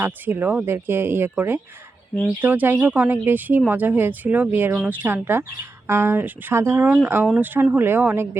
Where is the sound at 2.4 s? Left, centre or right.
Right.